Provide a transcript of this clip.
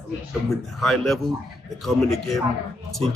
I mean, high level. They come in the game thinking.